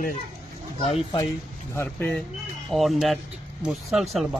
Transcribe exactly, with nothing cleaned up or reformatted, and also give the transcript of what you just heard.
Wifi घर पे और नेट मुसलसल।